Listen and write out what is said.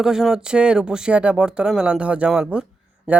Location হচ্ছে রূপসীহাটা বটতলা, মেলান্দহ, জামালপুর।